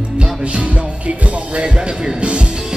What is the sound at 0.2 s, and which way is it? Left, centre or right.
Music, right.